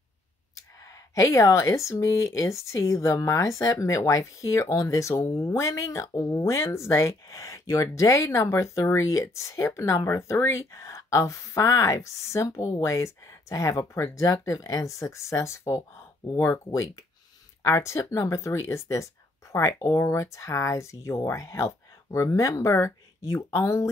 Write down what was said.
Hey y'all, it's me, it's T, the Mindset Midwife, here on this Winning Wednesday, your day number 3, tip number 3 of 5 simple ways to have a productive and successful work week. Our tip number 3 is this: prioritize your health. Remember, you only